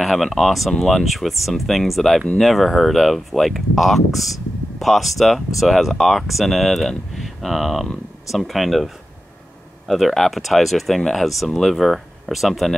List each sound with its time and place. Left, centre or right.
0.0 s speech: centre